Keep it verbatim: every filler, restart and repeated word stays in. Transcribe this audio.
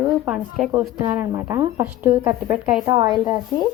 పనసకాయ కోస్తున్నారనమాట. ఫస్ట్ కత్తిపెట్టక అయితే ఆయిల్ రాసి.